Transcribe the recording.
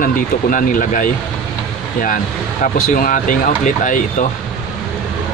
Nandito ko na nilagay. Yan. Tapos yung ating outlet ay ito.